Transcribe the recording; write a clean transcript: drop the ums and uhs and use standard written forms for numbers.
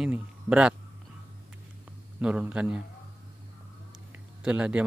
Ini berat nurunkannya. Itulah dia.